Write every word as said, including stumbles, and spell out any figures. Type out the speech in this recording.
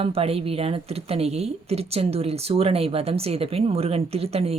படை வீடான திருத்தணிகை. திருச்செந்தூரில் சூரனை வதம் செய்த பின் முருகன் திருத்தணிகை.